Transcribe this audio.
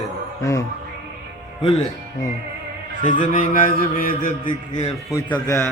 হুম। বুঝলে? হুম। সেই জন্যই নয় যে মেয়েদের দিকে পয়সা দেয়।